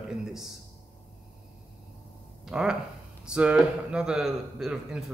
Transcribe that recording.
in this. Alright, so another bit of